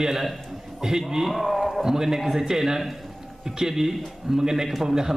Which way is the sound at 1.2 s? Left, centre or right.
Centre.